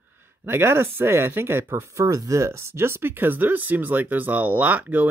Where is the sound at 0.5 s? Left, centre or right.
Right.